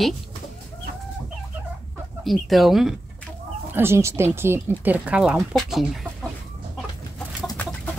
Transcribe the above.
Então, a gente tem que intercalar um pouquinho.